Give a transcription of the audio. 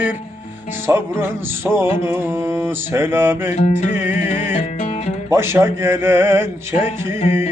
Sabrın sonu selamettir. Başa gelen çekilir.